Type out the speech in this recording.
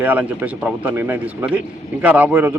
చేయాలని చెప్పేసి ప్రభుత్వం నిర్ణయం తీసుకున్నది. ఇంకా రాబోయే రోజుల్లో.